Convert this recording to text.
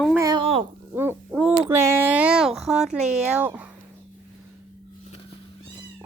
น้องแมวออกลูกแล้วคลอดแล้ว